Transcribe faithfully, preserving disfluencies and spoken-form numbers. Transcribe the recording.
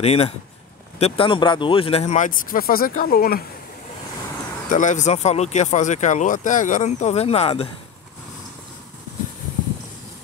O tempo tá nublado hoje, né? Mas disse que vai fazer calor, né? A televisão falou que ia fazer calor, até agora eu não tô vendo nada.